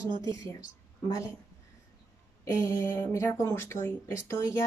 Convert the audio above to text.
Noticias, ¿vale? Mirad cómo estoy. Estoy ya.